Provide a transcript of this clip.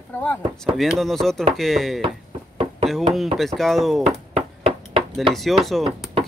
Sabiendo nosotros que es un pescado delicioso.